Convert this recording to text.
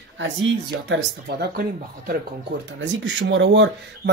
از این زیادتر استفاده کنیم به خاطر کنکورتان. از اینکه شماره وار.